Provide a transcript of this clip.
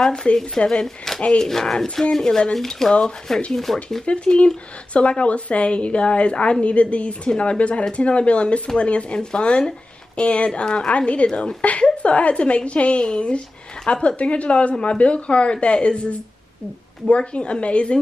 5, 6, 7, 8, 9, 10, 11, 12, 13, 14, 15. So like I was saying, you guys, I needed these $10 bills. I had a $10 bill in miscellaneous and fun, and I needed them. So I had to make change. I put $300 on my bill card that is just working amazing.